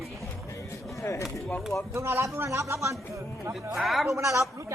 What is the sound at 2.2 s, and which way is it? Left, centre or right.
Speech, right.